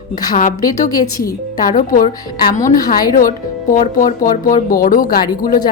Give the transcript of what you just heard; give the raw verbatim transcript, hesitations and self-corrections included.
ঘাবড়ে তো গেছি, তার ওপর এমন হাই রোড, পরপর পরপর বড় গাড়িগুলো।